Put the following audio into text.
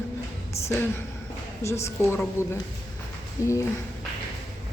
Це вже скоро буде. І